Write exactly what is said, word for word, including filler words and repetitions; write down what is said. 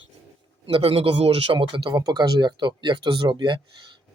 Na pewno go wyłożę szamotem, to Wam pokażę, jak to, jak to zrobię.